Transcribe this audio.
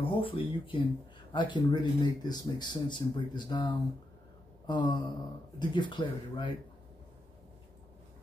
Hopefully I can really make this make sense and break this down to give clarity, right?